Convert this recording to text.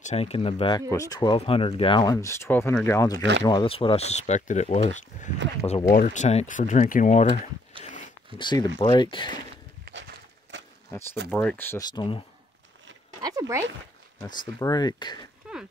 Tank in the back was 1,200 gallons. 1,200 gallons of drinking water. That's what I suspected it was. Was a water tank for drinking water. You can see the brake. That's the brake system. That's a brake? That's the brake.